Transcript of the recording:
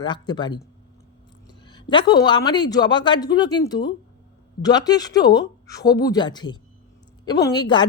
রাখতে পারি। দেখো, আমার এই জবা গাছগুলো কিন্তু যথেষ্ট সবুজ আছে এবং এই গাছ।